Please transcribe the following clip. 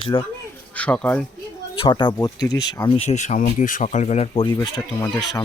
সকাল 6:32। আমি সেই সামগ্রিক সকালবেলার পরিবেশটা তোমাদের সামনে।